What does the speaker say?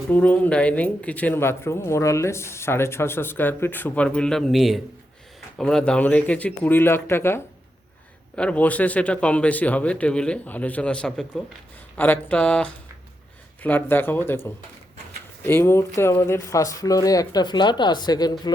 Two room, dining, kitchen, bathroom, more or less 650 square feet, super build up নিয়ে আমরা দাম রেখেছি 20 লাখ টাকা। আর বসে সেটা কম বেশি হবে টেবিলে, আলোচনা সাপেক্ষ। আর একটা ফ্ল্যাট দেখাবো, দেখুন। এই মুহূর্তে আমাদের ফার্স্ট ফ্লোরে একটা ফ্ল্যাট আর সেকেন্ড ফ্লোর।